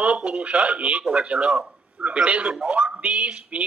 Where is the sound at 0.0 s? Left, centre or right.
Centre.